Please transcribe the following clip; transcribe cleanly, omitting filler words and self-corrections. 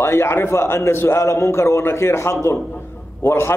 An yacrifa ana su'aala munkar wa nakiir xaqun.